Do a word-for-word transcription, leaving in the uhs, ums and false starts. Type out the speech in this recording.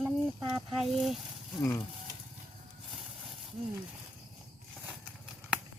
มันปลาไผ่ อืม อืม